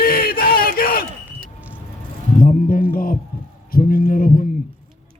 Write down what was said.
이낙연! 남동갑 주민 여러분,